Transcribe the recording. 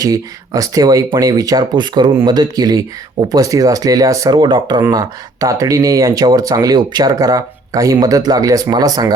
अस्तेवाईकपणे विचारपूस करून मदत केली. उपस्थित असलेल्या सर्व डॉक्टरांना तातडीने यांच्यावर चांगले उपचार करा, काही मदत लागल्यास मला सांगा.